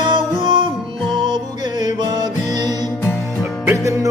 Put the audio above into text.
ဝတ်မော်ဘူးခဲ့ပါသည်ဗိတန